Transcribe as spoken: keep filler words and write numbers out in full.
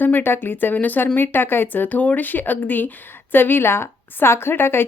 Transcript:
कोथिंबीर टाकली, चवीनुसार मीठ टाकायचं, थोडीशी अगदी चवीला साखर टाकायची.